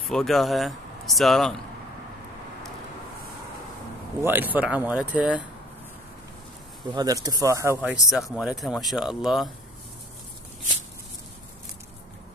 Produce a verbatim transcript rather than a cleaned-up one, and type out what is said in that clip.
فوقاها ساران. وهاي الفرعة مالتها، وهذا ارتفاعها، وهاي الساق مالتها ما شاء الله.